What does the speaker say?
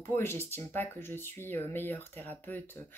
J'estime pas que je suis meilleure thérapeute.